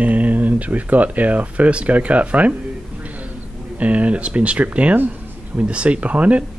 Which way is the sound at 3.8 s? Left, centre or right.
Right.